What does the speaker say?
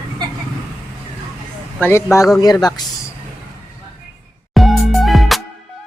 Palit bagong gearbox.